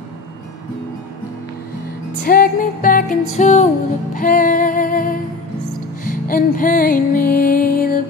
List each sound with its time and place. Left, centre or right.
2.2 s music: left